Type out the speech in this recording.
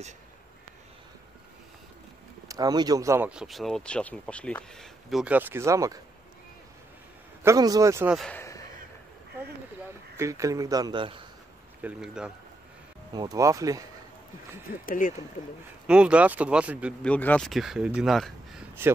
А мы идем в замок, собственно. Вот сейчас мы пошли в Белградский замок. Как он называется, Нат? Калемегдан. Калемегдан, да. Калемегдан. Вот вафли. Это летом продают. Ну да, 120 белградских динар.